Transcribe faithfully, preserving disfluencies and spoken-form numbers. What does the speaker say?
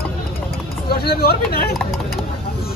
अभी और पीना है।